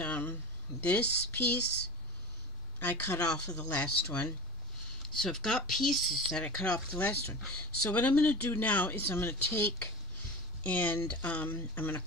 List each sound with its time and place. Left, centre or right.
0.0 s speech: left
3.2 s speech: left
5.1 s speech: centre
6.3 s speech: left
9.1 s speech: left
9.5 s speech: left